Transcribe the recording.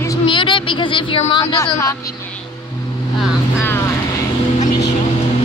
Just mute it because if your mom doesn't. Talking. Oh, I'm just showing.